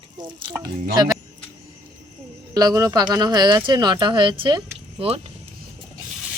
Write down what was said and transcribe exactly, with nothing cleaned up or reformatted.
সব করলাগুলো পাকানো হয়ে গেছে, নটা হয়েছে মোট।